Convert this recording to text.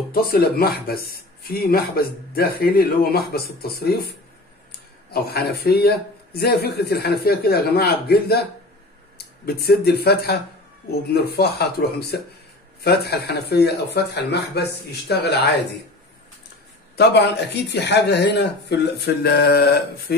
متصلة بمحبس، في محبس داخلي اللي هو محبس التصريف أو حنفية، زي فكرة الحنفية كده يا جماعة، بجلدة بتسد الفتحة وبنرفعها تروح فاتحة الحنفية أو فاتحة المحبس يشتغل عادي. طبعا أكيد في حاجة هنا في.